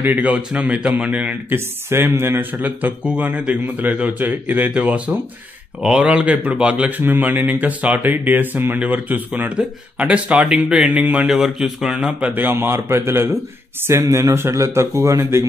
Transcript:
ఇటుగా వచ్చిన మిగతా మండి సేమ్ నేను వచ్చినట్లయితే తక్కువగానే దిగుమతులు అయితే వచ్చాయి. ఇదైతే వాస్తవం. ఓవరాల్ గా ఇప్పుడు భాగ్యలక్ష్మి మండిని ఇంకా స్టార్ట్ అయ్యి డిఎస్ఎం మండి వరకు చూసుకున్నట్లయితే, అంటే starting to ending మండి వరకు చూసుకున్నా పెద్దగా మార్పు అయితే లేదు. సేమ్ నేను వచ్చినట్లయితే తక్కువగానే.